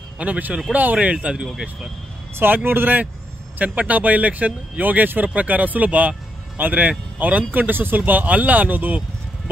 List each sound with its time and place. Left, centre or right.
0.2 s speech: right
1.1 s speech: centre
2.3 s speech: right